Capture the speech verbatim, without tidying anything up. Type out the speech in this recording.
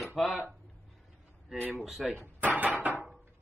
Apart, and we'll see.